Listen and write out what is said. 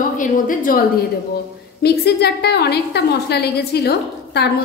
এর মধ্যে জল দিয়ে দেব। মিক্সির জারটায় অনেকটা মশলা লেগেছিল, তার মধ্যে।